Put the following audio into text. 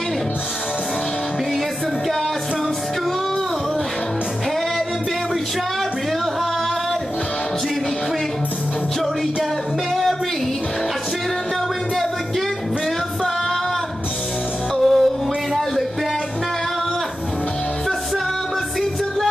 Me and some guys from school hadn't been, we tried real hard. Jimmy quit, Jody got married. I should've known we'd never get real far. Oh, when I look back now, the summer seemed to